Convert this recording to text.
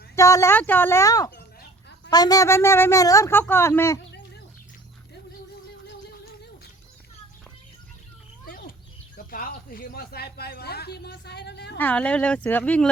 จอดแล้วจอดแล้ว ไปแม่ไปแม่ไปแม่เอิ้นเขาก่อนแม่ กระเป๋าเอาขี่มอเตอร์ไซค์ไปวะ ขี่มอไซค์แล้ว อ้าวเร็วเร็วเสือวิ่งเลย